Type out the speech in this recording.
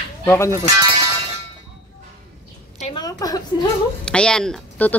Baka nyo to. Ay, mga paps, no? Ayan, tutus.